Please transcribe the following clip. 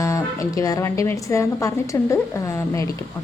എനിക്ക് വേറെ വണ്ടി മേടിച്ച് തരാമെന്ന് പറഞ്ഞിട്ടുണ്ട്, മേടിക്കും.